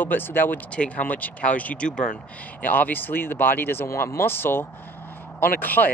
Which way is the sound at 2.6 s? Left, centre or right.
Left.